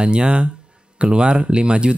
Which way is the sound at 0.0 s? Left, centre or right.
Right.